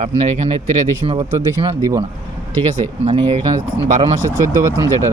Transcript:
আপনার এখানে তেরে দেশিমা কত দেশিমা দিব না, ঠিক আছে। মানে এখানে 12 মাসের 14 বেতন যেটা।